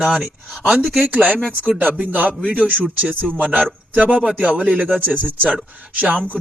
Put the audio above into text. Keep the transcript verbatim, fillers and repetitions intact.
అని. అందుకే క్లైమాక్స్ కు డబ్బింగ్ గా వీడియో షూట్ చేసి ఇవ్వమన్నారు. సభాపతి అవలీలగా చేసిచ్చాడు. శ్యామ్ కు.